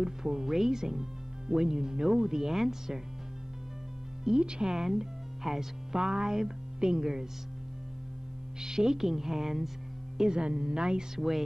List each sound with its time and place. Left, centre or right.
0.0 s speech: centre
4.2 s speech: centre
8.5 s speech: centre
10.1 s a woman's voice: centre
11.1 s speech: centre